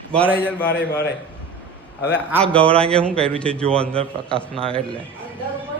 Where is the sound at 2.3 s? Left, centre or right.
Centre.